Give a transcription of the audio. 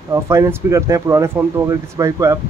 Finance भी करते हैं पुराने फ़ोन। तो अगर किसी भाई को ऐप।